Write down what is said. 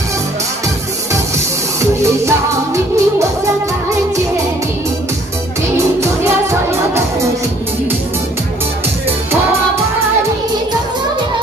遇上你，我想看见你，屏住了所有的心。我把你当作。